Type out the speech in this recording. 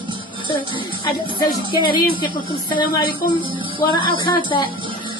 هذا الزوج الكريم كيقول لكم السلام عليكم وراء الخفاء.